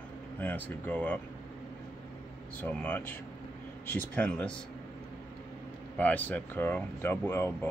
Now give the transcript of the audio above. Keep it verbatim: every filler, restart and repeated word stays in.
Hands could go up so much. She's pinless. Bicep curl, double elbow.